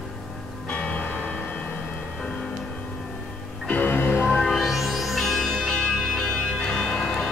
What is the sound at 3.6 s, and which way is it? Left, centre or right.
Music, left.